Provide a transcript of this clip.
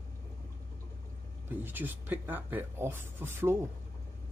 But you just pick that bit off the floor.